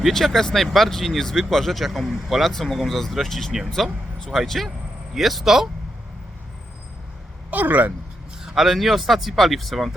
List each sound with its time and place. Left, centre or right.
0.0 s speech: centre
7.5 s speech: right
8.4 s speech: centre